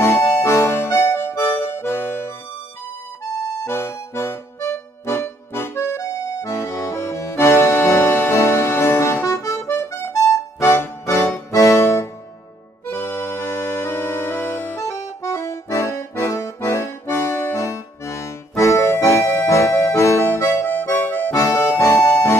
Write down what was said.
(no speech)